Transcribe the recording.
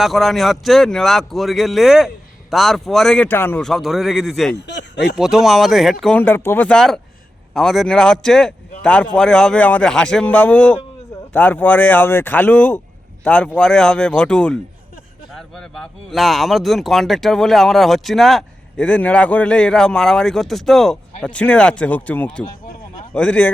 করানি হচ্ছে, নেড়া করে গেলে তারপরে গিয়ে টানবো, সব ধরে রেখে দিচ্ছে। এই প্রথম আমাদের head counter professor আমাদের নেড়া হচ্ছে, তারপরে হবে আমাদের হাসেম বাবু, তারপরে হবে খালু, তারপরে হবে ভটুল। না, আমরা দুজন কন্ট্রাক্টর বলে আমরা হচ্ছি না, এদের নেড়া করলে এরা মারামারি করতেছ তো ছিঁড়ে যাচ্ছে হুকচুক মুকচুক ওদের।